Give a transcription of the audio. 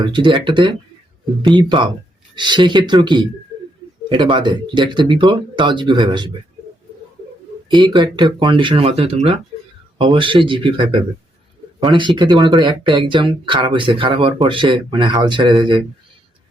যদি একটাতে বি পাও, সেক্ষেত্রেও কি এটা বাদে, যদি একটাতে বি পাও তাও জিপিএ 5 আসবে। এই কয়েকটা কন্ডিশনের মাধ্যমে তোমরা অবশ্যই জিপিএ 5 পাবে। অনেক শিক্ষার্থী মনে করে একটা এক্সাম খারাপ হয়েছে, খারাপ হওয়ার পর সে মানে হাল ছেড়ে দেয় যে।